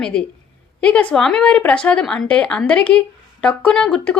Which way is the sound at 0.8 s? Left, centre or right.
Centre.